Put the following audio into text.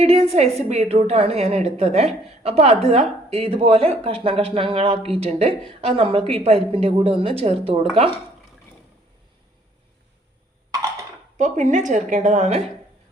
Medium size ബീട്രൂട്ടാണ് ഞാൻ എടുത്തത്. അപ്പോൾ അത് ഇതുപോലെ കഷ്ണം കഷ്ണങ്ങളാക്കിയിട്ടുണ്ട്. അത് നമ്മൾക്ക് ഈ പരിപ്പിന്റെ കൂടെ ഒന്ന് ചേർത്ത് കൊടുക്കാം. അപ്പോൾ പിന്നെ ചേർക്കേണ്ടതാണ്